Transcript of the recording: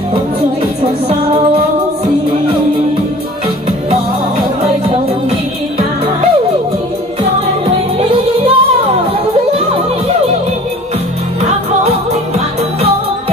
风吹错烧心。我会从你。